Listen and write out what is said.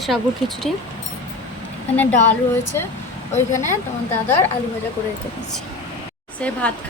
সাবুর খিচুড়ি, এখানে ডাল রয়েছে, ওইখানে তোমার দাদার আলু ভাজা করে রেখে দিচ্ছি। সে ভাত।